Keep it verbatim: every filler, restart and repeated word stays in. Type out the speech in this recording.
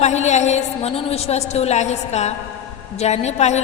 पाहिले आहेस म्हणून विश्वास ठेवला आहेस का? ज्याने पाहिले.